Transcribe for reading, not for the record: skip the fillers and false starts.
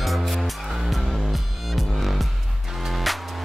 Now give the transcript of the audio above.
(no speech)